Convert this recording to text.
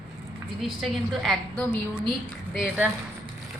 জিনিসটা কিন্তু একদম ইউনিক। দে এটা।